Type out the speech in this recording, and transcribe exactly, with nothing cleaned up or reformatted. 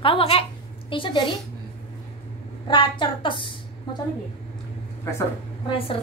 Kamu pakai t-shirt dari Racertes. Macamnya piye? Racer. Racer.